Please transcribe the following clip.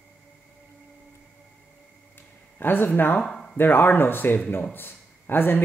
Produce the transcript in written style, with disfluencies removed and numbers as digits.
As of now, there are no saved notes. As